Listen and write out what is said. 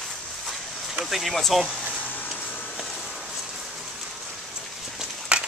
I don't think anyone's home.